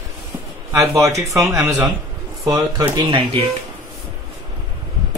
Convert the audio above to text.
I bought it from Amazon for 1398.